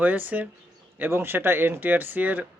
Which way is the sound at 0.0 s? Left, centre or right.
Right.